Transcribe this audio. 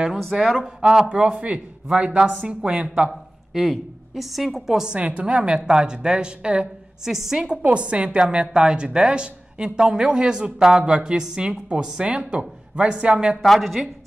1, 0. Ah, prof, vai dar 50. Ei, e 5% não é a metade de 10? É. Se 5% é a metade de 10, então meu resultado aqui, 5%, vai ser a metade de